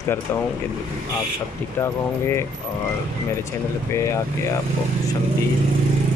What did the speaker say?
करता हूँ कि आप सब ठीक ठाक होंगे और मेरे चैनल पे आके आपको खुश आमदीद।